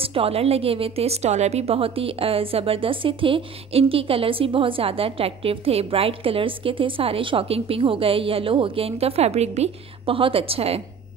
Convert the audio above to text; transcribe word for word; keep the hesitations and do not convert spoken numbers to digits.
स्टॉलर लगे हुए थे, स्टॉलर भी बहुत ही ज़बरदस्त से थे। इनके कलर्स भी बहुत ज़्यादा अट्रैक्टिव थे, ब्राइट कलर्स के थे सारे, शॉकिंग पिंक हो गए, येलो हो गया। इनका फैब्रिक भी बहुत अच्छा है।